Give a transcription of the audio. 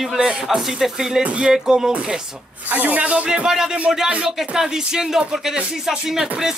Así te fileteé como un queso. Hay una doble vara de moral lo que estás diciendo, porque decís así me expreso.